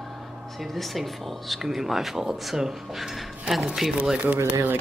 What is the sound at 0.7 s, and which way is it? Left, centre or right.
Speech, centre.